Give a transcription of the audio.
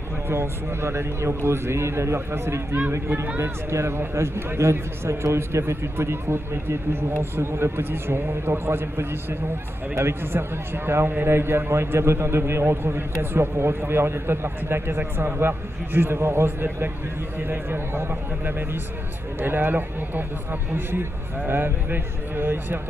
Concurrents sont dans la ligne opposée, l'allure très sélective avec Bowling Bells qui a l'avantage. Irene Saint-Curius qui a fait une petite faute mais qui est toujours en seconde position. On est en troisième position avec Iserton Cheetah. On est là également avec Diablotin de Brie. On retrouve une cassure pour retrouver Orienton Martina Kazakh Saint-Voir juste devant Rose Dead Black Midi qui est là également. Martin de la Malice. Elle a alors contente de se rapprocher avec Iserton.